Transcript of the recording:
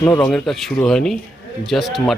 কোনো রঙের কাজ শুরু হয়নি, জাস্ট।